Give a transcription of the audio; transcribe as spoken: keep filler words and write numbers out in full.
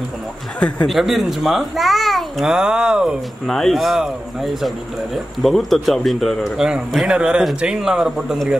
பண்ணுவான். எப்படி இருந்துச்சுமா? Nice nice அப்படின்றாரு. பகுத் அச்சா அப்படின்றாரு. மைனர் வேற செயின்லாம் வேற போட்டு வந்திருக்காரு.